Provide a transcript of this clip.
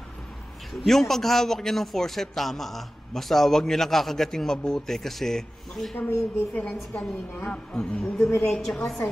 Yung paghawak niya ng forceps, tama ah. Basta wag niyo lang kakagating mabuti kasi Makita mo yung difference kanina? Yung dumiretso ka sa